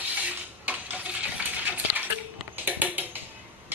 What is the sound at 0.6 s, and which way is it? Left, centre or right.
Cutlery, right.